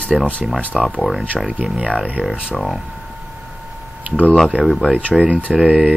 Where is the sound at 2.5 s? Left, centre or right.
Centre.